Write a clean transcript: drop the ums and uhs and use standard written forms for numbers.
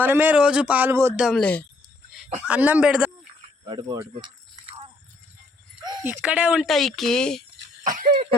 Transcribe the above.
మనమే రోజు పాలు పోద్దాంలే, అన్నం పెడదాం. అడుపు అడుపు. ఇక్కడే ఉంటాయి.